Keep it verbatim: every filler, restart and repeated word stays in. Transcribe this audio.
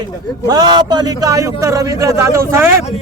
महापालिका आयुक्त रवींद्र जाधव साहेब.